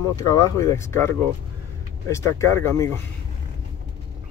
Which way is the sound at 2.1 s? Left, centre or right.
Centre.